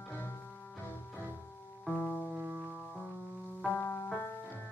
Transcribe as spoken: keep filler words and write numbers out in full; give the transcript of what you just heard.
(no speech)